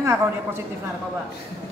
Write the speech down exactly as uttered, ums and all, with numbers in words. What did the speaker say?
Nggak kalau dia positif narkoba?